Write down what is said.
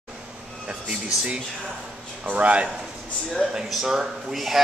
FBBC. All right. Thank you, sir. We have.